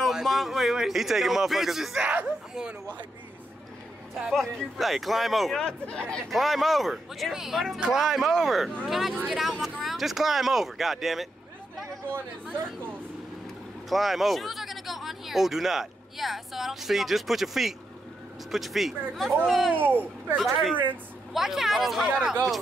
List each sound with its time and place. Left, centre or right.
0.0 s speech: centre
4.1 s speech: centre
6.3 s speech: centre
13.8 s speech: centre
19.7 s speech: right
20.3 s speech: centre